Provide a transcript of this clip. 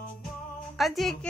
Adi.